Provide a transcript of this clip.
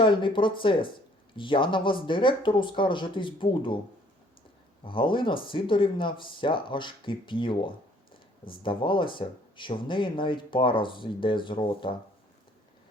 Процес. Я на вас директору скаржитись буду. Галина Сидорівна вся аж кипіла. Здавалося, що в неї навіть пара йде з рота.